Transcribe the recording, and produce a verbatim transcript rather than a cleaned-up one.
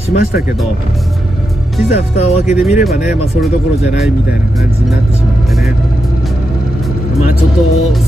しましたけど、いざ蓋を開けてみればね、まあ、それどころじゃないみたいな感じになってしまってね、まあちょっと。